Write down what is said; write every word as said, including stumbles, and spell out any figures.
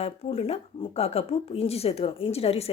பூண்டுன்னா முக்கால் கப்பு இஞ்சி சேர்த்துக்கிறோம். இஞ்சி நிறைய.